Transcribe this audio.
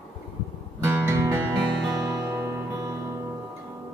(no speech)